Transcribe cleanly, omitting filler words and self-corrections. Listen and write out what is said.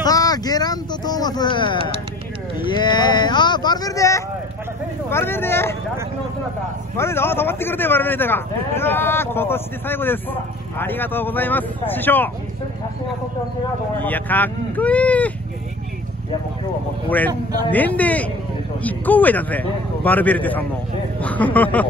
さあ、ゲラント・トーマス。イエーイ。あー、バルベルデバルベルデバルベルデ、あー、止まってくれて、バルベルデが。うわー、今年で最後です。ありがとうございます、師匠。いや、かっこいい。俺、年齢1個上だぜ、バルベルデさんの。